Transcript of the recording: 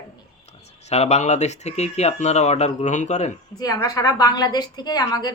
আচ্ছা, সারা বাংলাদেশ থেকেই কি আপনারা অর্ডার গ্রহণ করেন? জি, আমরা সারা বাংলাদেশ থেকেই আমাদের।